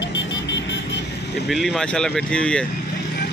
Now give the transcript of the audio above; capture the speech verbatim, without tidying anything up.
ये बिल्ली माशाल्लाह बैठी हुई है।